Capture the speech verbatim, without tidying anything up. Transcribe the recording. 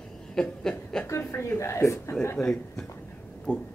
Good for you guys. They, they, they